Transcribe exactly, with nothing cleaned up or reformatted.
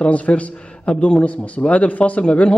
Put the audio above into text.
Transversus abdominis muscle، وادي الفاصل ما بينهم.